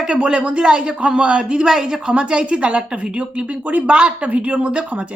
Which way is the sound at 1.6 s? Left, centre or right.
Centre.